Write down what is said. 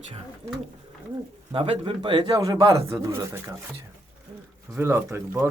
Nawet bym powiedział, że bardzo duże te kapcie. Wylotek, bo.